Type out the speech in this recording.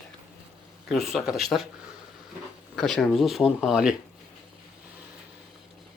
Görüyorsunuz arkadaşlar. Kaşarımızın son hali.